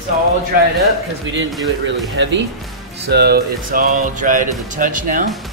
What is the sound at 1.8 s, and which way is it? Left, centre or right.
Speech, right.